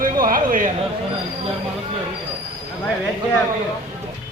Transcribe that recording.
ભાઈ.